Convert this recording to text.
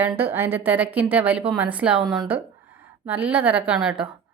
അതിന്റെ തിരക്കിന്റെ വലിപ്പം മനസ്സിലാവുന്നുണ്ട്. നല്ല തിരക്കാണ് കേട്ടോ.